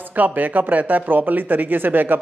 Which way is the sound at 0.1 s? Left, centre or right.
Right.